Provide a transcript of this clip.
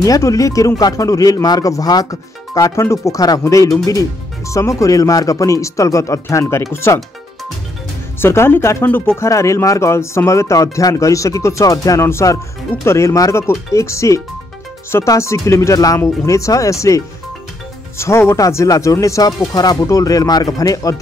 निया टोलीले केरुङ काठमाडौँ रेल मार्ग वाहक काठमाडौँ पोखरा हुँदै लुम्बिनी सम्मको रेलमार्ग पनि स्थलगत अध्ययन गरेको छ। सरकारले काठमाडौँ पोखरा रेलमार्ग सम्भाव्यता अध्ययन गरिसकेको छ। अध्ययन अनुसार उक्त रेलमार्गको 187 किलोमिटर लामो हुनेछ। यसले 6वटा जिल्ला जोड्नेछ। पोखरा बुटोल रेलमार्ग भने।